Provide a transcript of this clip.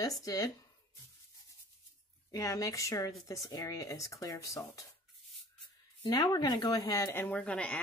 Just did. Yeah, make sure that this area is clear of salt. Now we're going to go ahead and we're going to